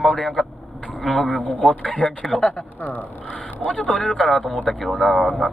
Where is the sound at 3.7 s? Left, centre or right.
Left.